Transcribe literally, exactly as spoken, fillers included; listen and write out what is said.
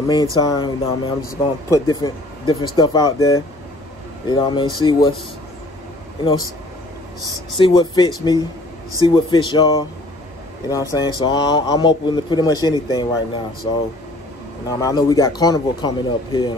The meantime, you know what I mean, I'm just gonna put different different stuff out there. You know what I mean? See what's, you know, see what fits me, see what fits y'all. You know what I'm saying? So I'm open to pretty much anything right now. So, you know what I mean, I know we got Carnival coming up here.